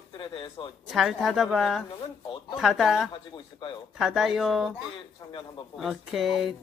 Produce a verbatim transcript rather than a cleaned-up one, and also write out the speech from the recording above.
잘 닫아봐. 닫아. 닫아요. 장면 한번 보겠습니다. 오케이.